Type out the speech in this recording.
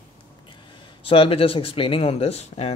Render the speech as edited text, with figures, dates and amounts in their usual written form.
So I'll be just explaining on this, and